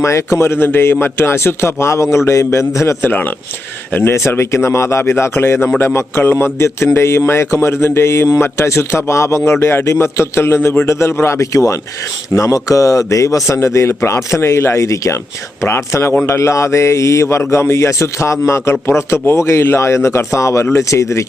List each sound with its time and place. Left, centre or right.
0.0 s a man's voice: left
3.0 s speech: left
4.3 s a man's voice: left
9.5 s a man's voice: left
13.7 s a man's voice: left
15.6 s a man's voice: left